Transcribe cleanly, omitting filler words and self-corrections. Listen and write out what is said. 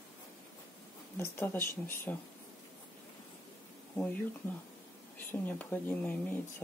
Достаточно все уютно, все необходимое имеется.